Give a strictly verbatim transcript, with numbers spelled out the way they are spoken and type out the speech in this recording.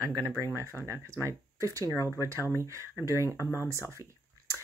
I'm gonna bring my phone down 'cause my fifteen-year-old would tell me I'm doing a mom selfie.